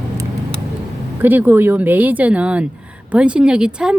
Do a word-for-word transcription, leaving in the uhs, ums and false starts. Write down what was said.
그리고 요 메이저는 번식력이 참